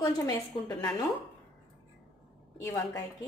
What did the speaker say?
కొంచెం వేసుకుంటున్నాను ఈ వంకాయకి.